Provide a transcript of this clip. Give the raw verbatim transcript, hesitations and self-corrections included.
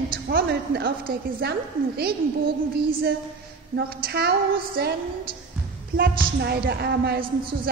Trommelten auf der gesamten Regenbogenwiese noch tausend Blattschneideameisen zusammen.